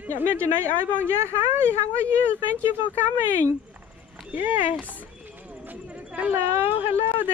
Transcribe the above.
អ្នកមានចំណីឲ្យបង Yeah, hi, how are you? Thank you for coming. Yes. Hello, hello.